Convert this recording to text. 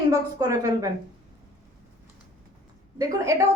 Inbox করে ফেলবেন। দেখুন, এটা।